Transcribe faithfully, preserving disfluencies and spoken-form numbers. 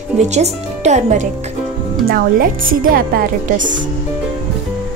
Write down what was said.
which is turmeric. Now let's see the apparatus.